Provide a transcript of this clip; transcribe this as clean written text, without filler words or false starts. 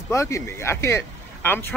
Bugging me. I can't, I'm trying.